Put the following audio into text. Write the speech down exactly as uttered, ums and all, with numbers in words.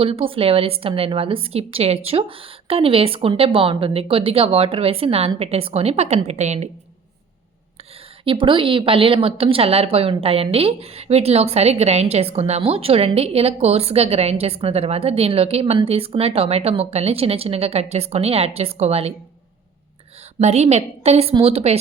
పులుపు ఫ్లేవర్ ఇష్టం లేని వాళ్ళు స్కిప్ చేయొచ్చు, కానీ వేసుకుంటే బాగుంటుంది. కొద్దిగా వాటర్ వేసి నానబెట్టేసుకొని పక్కన పెట్టేయండి. ఇప్పుడు ఈ పల్లీలు మొత్తం చల్లారిపోయి ఉంటాయండి. వీటిని ఒకసారి గ్రైండ్ చేసుకుందాము. చూడండి, ఇలా కోర్స్గా గ్రైండ్ చేసుకున్న తర్వాత దీనిలోకి మనం తీసుకున్న టొమాటో ముక్కల్ని చిన్న చిన్నగా కట్ చేసుకొని యాడ్ చేసుకోవాలి. మరీ మెత్తని స్మూత్ పేస్ట్.